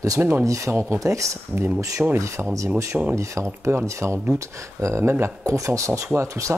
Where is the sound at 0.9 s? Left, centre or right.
Right.